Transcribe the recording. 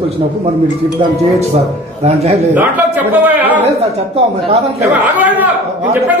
వచ్చినప్పుడు మరి మీరు దాన్ని చేయొచ్చు సార్, దాంట్లో లేదు. దాంట్లో చెప్పవయ్యా. లేదు సార్, చెప్తాం, కాదంటే. ఆగవయ్యా, నేను చెప్పేది.